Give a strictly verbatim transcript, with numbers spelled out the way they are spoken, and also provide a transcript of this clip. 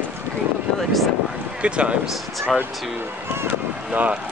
Greenfield Village so far? Good times. It's hard to not.